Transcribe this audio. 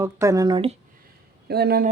ಹೋಗ್ತಾನೆ ನೋಡಿ. ಇವನನ್ನು.